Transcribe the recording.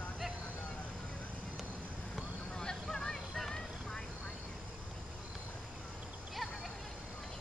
That's what I said.